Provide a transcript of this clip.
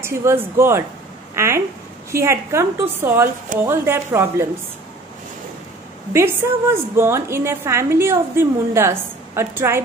He was God and he had come to solve all their problems. Birsa was born in a family of the Mundas, a tribal.